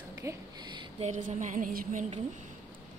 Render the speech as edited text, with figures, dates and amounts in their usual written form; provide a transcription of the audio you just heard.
Okay, there is a management room.